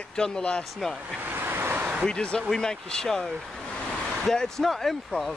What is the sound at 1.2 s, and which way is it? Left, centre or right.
Vehicle, right.